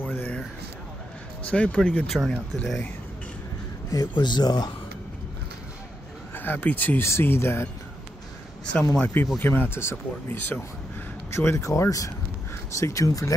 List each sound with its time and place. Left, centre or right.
0.0 s a sound: left
1.5 s speech: centre
2.1 s speech: centre
4.1 s speech: left
6.3 s speech: left
7.1 s speech: left
9.0 s speech: left